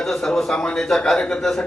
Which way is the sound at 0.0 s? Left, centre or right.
Centre.